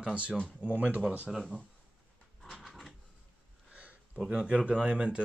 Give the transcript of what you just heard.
Canción. Un momento para cerrar, ¿no? Porque no quiero que nadie me.